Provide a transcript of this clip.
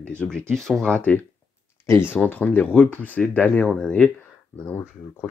Les objectifs sont ratés. Et ils sont en train de les repousser d'année en année. Maintenant, je crois.